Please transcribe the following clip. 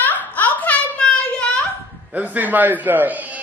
Okay, Maya. Let me see Maya stuff.